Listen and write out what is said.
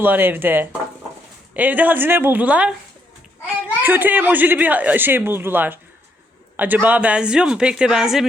Evde. Evde hazine buldular. Kötü emojili bir şey buldular. Acaba benziyor mu? Pek de benzemiyor.